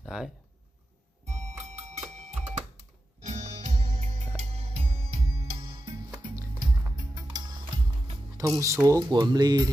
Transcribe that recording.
Đấy. Thông số của âm ly.